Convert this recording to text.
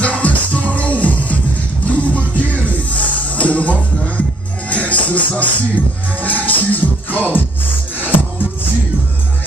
Now let's start over. New beginnings. Been a month now since I see her. She's with Carlos. I'm with Tina.